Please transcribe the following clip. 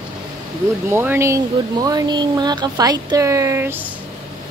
Good morning, mga ka-fighters.